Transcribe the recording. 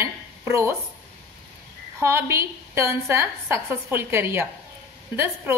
Prose, Hobby Turns a Successful Career. This prose